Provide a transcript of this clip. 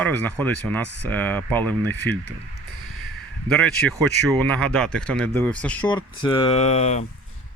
Знаходиться у нас паливний фільтр. До речі, хочу нагадати, хто не дивився шорт.